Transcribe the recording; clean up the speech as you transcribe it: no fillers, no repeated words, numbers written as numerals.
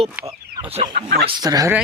Опа, оце майстер.